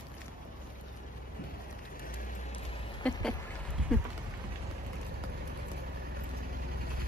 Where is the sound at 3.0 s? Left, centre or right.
Centre.